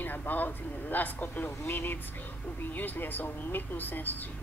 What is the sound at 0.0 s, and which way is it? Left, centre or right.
Speech, left.